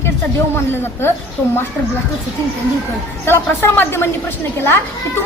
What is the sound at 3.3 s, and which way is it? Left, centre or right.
Speech, left.